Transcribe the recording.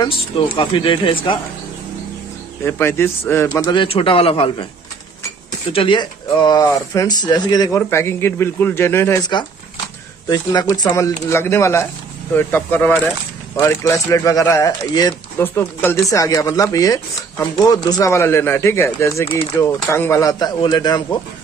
Friends तो काफ़ी rate है इसका, ये 35, मतलब ये छोटा वाला वाल्व है। तो चलिए, और फ्रेंड्स जैसे कि देखो पैकिंग किट बिल्कुल जेन्युइन है इसका, तो इतना कुछ सामान लगने वाला है। तो टॉप का रबड़ है और क्लच प्लेट वगैरह है। ये दोस्तों गलती से आ गया, मतलब ये हमको दूसरा वाला लेना है, ठीक है, जैसे कि जो टांग वाला आता है वो लेना है हमको।